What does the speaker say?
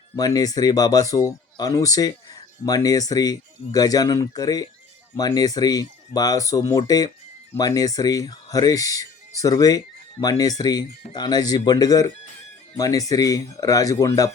मान्य श्री बाबासो अनुसे, मान्य श्री गजानन करे, मान्य श्री बाळासो मोटे, मान्य श्री हरेश सुर्वे, मान्य श्री तानाजी बंडगर, मान्य श्री राजगोंडा.